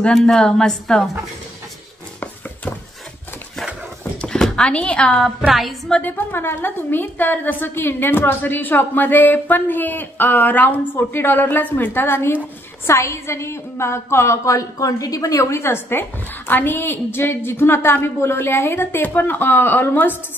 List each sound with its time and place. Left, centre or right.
0.4 s a woman's voice: centre
4.6 s a woman's voice: left
5.5 s a woman's voice: centre
6.0 s a woman's voice: left
7.6 s a woman's voice: left
12.8 s a woman's voice: left